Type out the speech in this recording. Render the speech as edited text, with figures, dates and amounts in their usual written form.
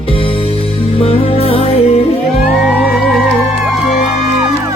ไม่